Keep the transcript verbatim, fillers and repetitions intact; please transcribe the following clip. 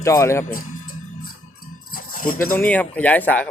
จ่อเลยครับนี่ ขุดกันตรงนี้ครับขยายสระครับ